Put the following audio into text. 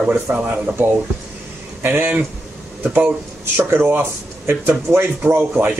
I would have fell out of the boat. And then the boat shook it off. The wave broke, like.